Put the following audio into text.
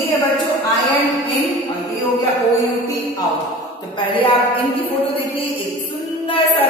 है बच्चों IN इन और ये हो गया OUT out. तो पहले आप इनकी फोटो देखिए, एक सुंदर सा।